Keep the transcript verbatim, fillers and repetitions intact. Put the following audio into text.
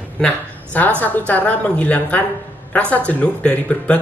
Nah, salah satu cara menghilangkan rasa jenuh dari berbagai